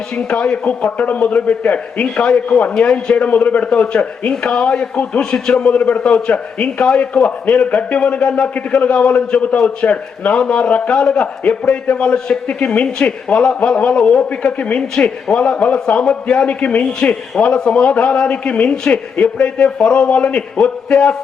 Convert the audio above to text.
ఇంకా ఎక్కువ కొట్టడం మొదలు పెట్టాడు, ఇంకా ఎక్కువ అన్యాయం చేయడం మొదలు పెడతా వచ్చాడు, ఇంకా ఎక్కువ దూషించడం మొదలు పెడతా వచ్చాడు, ఇంకా ఎక్కువ నేను గడ్డివనగా నా కిటికలు కావాలని చెబుతా వచ్చాడు. నానా రకాలుగా ఎప్పుడైతే వాళ్ళ శక్తికి మించి, వాళ్ళ వాళ్ళ వాళ్ళ ఓపికకి మించి, వాళ్ళ వాళ్ళ సామర్థ్యానికి మించి, వాళ్ళ సమాధానానికి మించి ఎప్పుడైతే ఫరో వాళ్ళని.